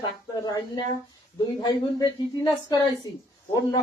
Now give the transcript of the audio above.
Doctor আইনা দুই ভাই বোনরে টিটিনাস করাইছি। ওর।